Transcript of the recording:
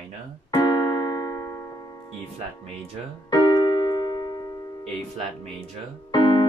Minor, E flat major, A flat major.